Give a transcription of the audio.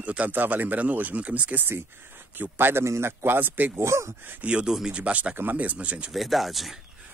Eu tava lembrando hoje, nunca me esqueci, que o pai da menina quase pegou e eu dormi debaixo da cama mesmo, gente, verdade.